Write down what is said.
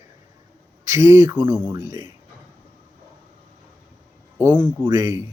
যে কোনো মূল্যে অঙ্কুরেই।